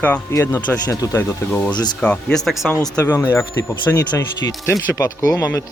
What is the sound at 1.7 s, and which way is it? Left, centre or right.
Speech, left.